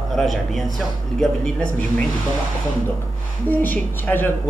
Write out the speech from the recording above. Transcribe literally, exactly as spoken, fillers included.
راجع bien sûr، لقى باللي الناس مجمعين قدام واحد الفندق، شي شي حاجة.